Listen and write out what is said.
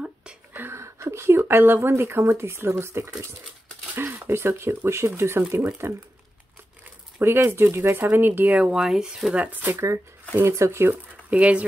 How cute. I love when they come with these little stickers. They're so cute. We should do something with them. What do you guys do? Do you guys have any DIYs for that sticker? I think it's so cute. Are you guys